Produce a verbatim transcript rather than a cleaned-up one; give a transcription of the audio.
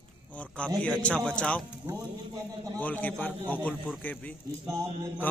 और काफी अच्छा बचाव गोलकीपर गोकुलपुर के भी।